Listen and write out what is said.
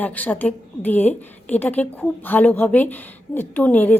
একসাথে দিয়ে এটাকে খুব ভালোভাবে একটু নেড়ে।